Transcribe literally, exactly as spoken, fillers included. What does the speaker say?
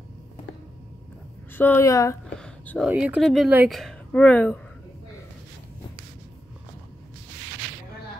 So yeah, so you could have been like, bro.